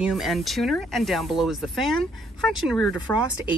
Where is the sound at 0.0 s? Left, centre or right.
Centre.